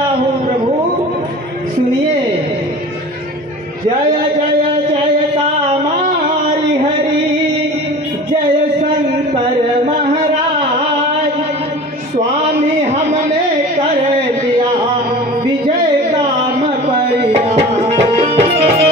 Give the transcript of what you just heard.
हूँ प्रभु, सुनिए। जय जय जय कामारी हरि, जय शंकर महाराज, स्वामी हमने कर लिया विजय काम परिया।